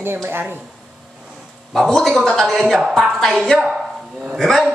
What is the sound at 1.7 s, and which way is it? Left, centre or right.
A man's voice, centre.